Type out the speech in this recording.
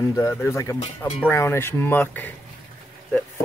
And there's like a brownish muck that